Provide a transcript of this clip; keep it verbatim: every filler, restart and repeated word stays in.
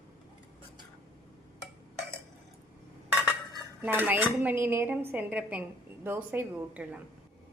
நாம் ஐந்து மணி நேரம் சென்ற பின் தோசை ஊற்றலாம்.